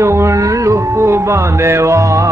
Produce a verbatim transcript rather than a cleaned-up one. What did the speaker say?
උන් ලුහු බඳවා.